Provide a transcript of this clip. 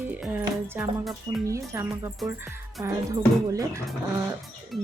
জামা কাপড় নিয়ে জামা কাপড় ধোবো বলে।